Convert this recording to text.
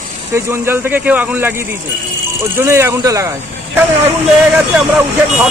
সেই জঞ্জাল থেকে কেউ আগুন লাগিয়ে দিয়েছে, ওর জন্যই এই আগুনটা লাগায়। এখানে আগুন লেগে গেছে, আমরা উঠে ঘর।